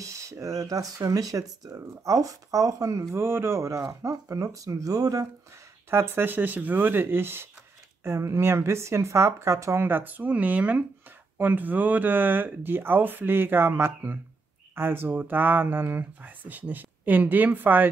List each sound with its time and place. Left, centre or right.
0.0 s a sound: right
1.3 s speech: right
5.9 s speech: right
8.0 s speech: right
9.8 s speech: right
16.2 s speech: right